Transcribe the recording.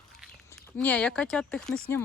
Ні, я котят тих не знімаю.